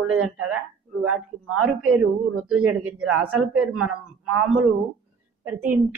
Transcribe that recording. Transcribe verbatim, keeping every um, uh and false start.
చూడలేదంటారా? వాటికి మారు పేరు రుద్రజడ గింజలు. అసలు పేరు మనం మామూలు ప్రతి ఇంట్లో.